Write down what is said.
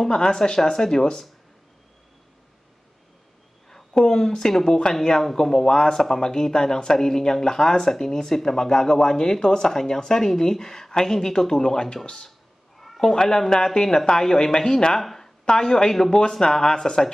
Umaasa siya sa Diyos. Kung sinubukan niyang gumawa sa pamagitan ng sarili niyang lakas at inisip na magagawa niya ito sa kanyang sarili, ay hindi tutulong ang Diyos. Kung alam natin na tayo ay mahina, tayo ay lubos na aasa sa